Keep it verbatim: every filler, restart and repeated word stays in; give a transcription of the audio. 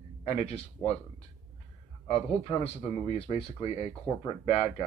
And it just wasn't. Uh, the whole premise of the movie is basically a corporate bad guy.